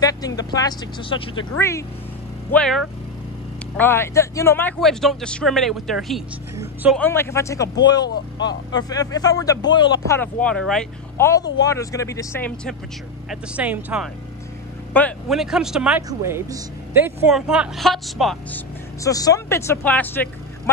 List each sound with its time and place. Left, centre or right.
0.0 s speech: centre
7.0 s speech: centre
13.3 s speech: centre
14.9 s speech: centre
19.0 s speech: centre